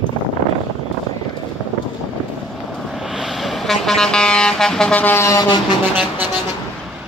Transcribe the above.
(no speech)